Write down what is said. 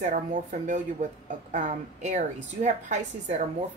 That are more familiar with Aries. You have Pisces that are more